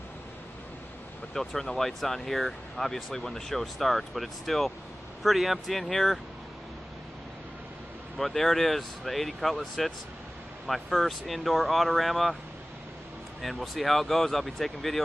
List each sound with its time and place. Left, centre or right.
1.5 s speech: centre
8.2 s speech: centre
13.4 s speech: centre